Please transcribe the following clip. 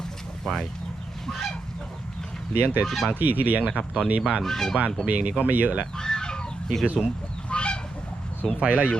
ควาย เลี้ยงแต่บางที่ที่เลี้ยงนะครับ ตอนนี้บ้านหมู่บ้านผมเองนี่ก็ไม่เยอะแล้ว นี่คือสุมไฟไล่ยุง